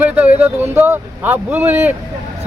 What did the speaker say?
ఏదైతే ఉందో ఆ భూమిని.